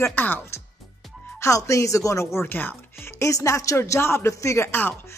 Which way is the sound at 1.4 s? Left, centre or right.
Left.